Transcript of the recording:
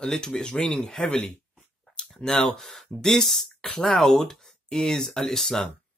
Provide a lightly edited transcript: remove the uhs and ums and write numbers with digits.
A little bit, it's raining heavily. Now, this cloud is al-Islam.